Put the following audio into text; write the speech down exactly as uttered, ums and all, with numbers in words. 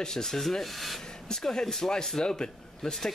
Delicious, isn't it? Let's go ahead and slice it open. Let's take